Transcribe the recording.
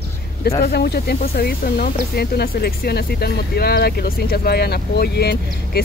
Después de mucho tiempo se ha visto, ¿no, presidente, una selección así tan motivada, que los hinchas vayan, apoyen, que